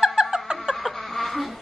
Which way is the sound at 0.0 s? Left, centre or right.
Centre.